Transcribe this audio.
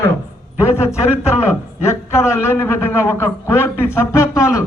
దేశ చరిత్రలో ఎక్కడ లేని విధంగా 1 కోటి సభ్యత్వాలు.